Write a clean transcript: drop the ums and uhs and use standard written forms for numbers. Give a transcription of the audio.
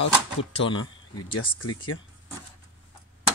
How to put toner, you just click here.